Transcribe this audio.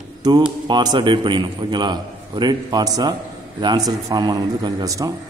Two பார்ட்ஸாக divide பண்ணிடணும். ஓகேங்களா? ஒரே பார்ட்ஸாக இது ஆன்சர் ஃபார்ம் பண்ணுறது கொஞ்சம் கஷ்டம்.